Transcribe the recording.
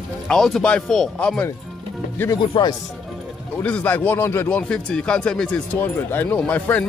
I want to buy 4. How many? Give me a good price. Oh, this is like 100, 150. You can't tell me it is 200. I know, my friend.